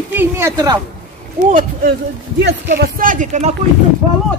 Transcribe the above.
Метров от детского садика находится болото.